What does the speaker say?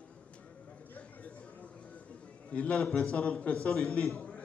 ಇಲ್ಲ, ಪ್ರೆಸ್ ಅವರು ಇಲ್ಲಿ.